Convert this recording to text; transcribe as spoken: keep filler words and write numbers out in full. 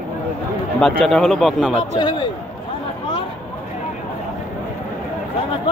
বাচ্চাটা হলো বকনা বাচ্চা।